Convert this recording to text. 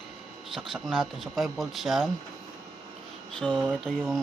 Saksak natin sa 5 volts yan. So ito yung